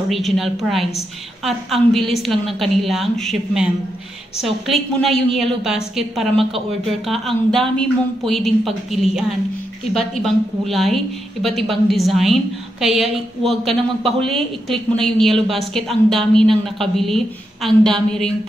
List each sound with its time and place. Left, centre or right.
0.1 s a woman's voice: centre